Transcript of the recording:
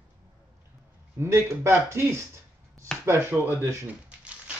Nick Baptiste, special edition.